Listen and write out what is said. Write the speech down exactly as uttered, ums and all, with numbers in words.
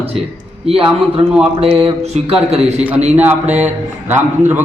છે. એ આમંત્રણનો આપણે સ્વીકાર કરીએ છીએ અને એના આપણે રામચંદ્ર.